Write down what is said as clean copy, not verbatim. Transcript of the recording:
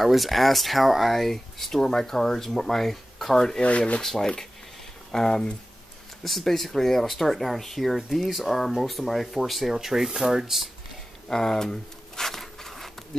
I was asked how I store my cards and what my card area looks like. This is basically it. I'll start down here. These are most of my for sale trade cards.